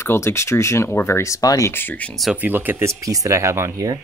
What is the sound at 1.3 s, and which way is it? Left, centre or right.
Speech, left.